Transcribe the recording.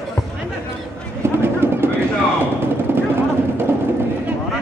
Raid down.